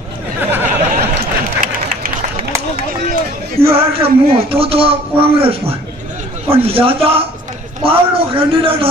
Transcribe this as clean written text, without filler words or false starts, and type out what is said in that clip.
यो है कि मूं हतो तो कांग्रेस में, पण ज्यादा बाहरलो कैंडिडेट।